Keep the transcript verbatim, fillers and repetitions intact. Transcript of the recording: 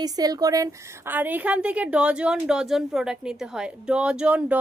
Sell করেন। আর এখান থেকে dozen dozen product নিতে হয়, ডজন।